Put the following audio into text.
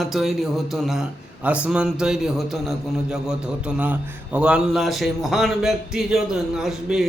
তৈরি হতো না, আসমান তৈরি হতো না, কোনো জগৎ হতো না। ও আল্লাহ, সেই মহান ব্যক্তি যখন আসবে।